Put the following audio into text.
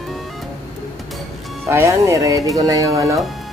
So ayan, ni-ready ko na yung ano,